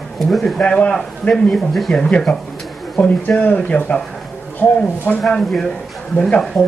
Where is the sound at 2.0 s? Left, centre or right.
Centre.